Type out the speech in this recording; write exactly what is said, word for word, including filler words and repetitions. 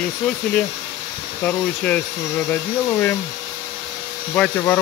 Пропылесосили, вторую часть уже доделываем. Батя.